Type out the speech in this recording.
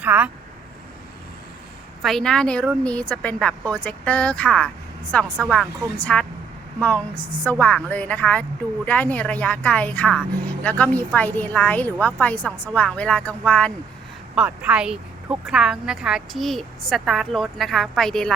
คะ ไฟหน้าในรุ่นนี้จะเป็นแบบโปรเจคเตอร์ค่ะ ส่องสว่างคมชัด มองสว่างเลยนะคะ ดูได้ในระยะไกลค่ะ แล้วก็มีไฟ daylight หรือว่าไฟส่องสว่างเวลากลางวัน ปลอดภัยทุกครั้งนะคะที่สตาร์ทรถนะคะ ไฟ daylight